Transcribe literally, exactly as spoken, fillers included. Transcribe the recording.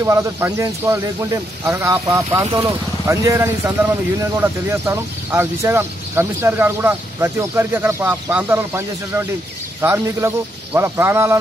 వాళ్ళతో పని చేయించుకోవాలి, లేకుంటే ఆ ప్రాంతంలో పనిచేయాలని ఈ సందర్భంగా యూనియన్ కూడా తెలియజేస్తాను. ఆ దిశగా కమిషనర్ గారు కూడా ప్రతి ఒక్కరికి అక్కడ ప్రాంతాలలో పనిచేసినటువంటి కార్మికులకు వాళ్ళ ప్రాణాలను.